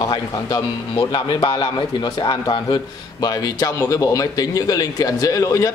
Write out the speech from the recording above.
Bảo hành khoảng tầm 1 năm đến 3 năm ấy thì nó sẽ an toàn hơn. Bởi vì trong một cái bộ máy tính, những cái linh kiện dễ lỗi nhất.